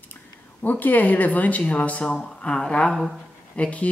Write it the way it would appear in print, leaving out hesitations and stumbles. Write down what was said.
O que é relevante em relação a Rahu é que